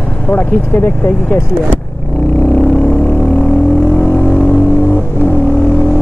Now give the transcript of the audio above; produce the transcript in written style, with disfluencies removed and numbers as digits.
थोड़ा खींच के देखते हैं कि कैसी है।